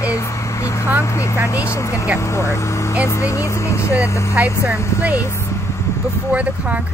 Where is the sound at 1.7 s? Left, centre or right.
Left.